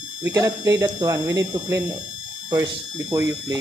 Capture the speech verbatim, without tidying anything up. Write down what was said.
We cannot play that one. We need to clean first before you play.